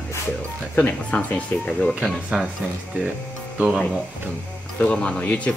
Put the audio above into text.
ですけど、去年も参戦していたようで、去年参戦して動画も、動画もYouTube。